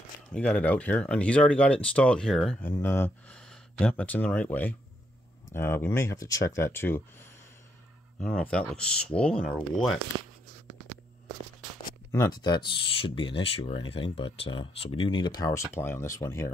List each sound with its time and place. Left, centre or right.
0.3 s speech: centre
10.1 s speech: centre
12.1 s speech: centre